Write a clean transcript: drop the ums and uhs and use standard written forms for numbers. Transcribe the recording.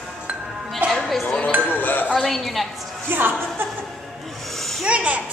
Man, everybody's doing it. Going over to the left. Arlene, you're next. Yeah. You're next.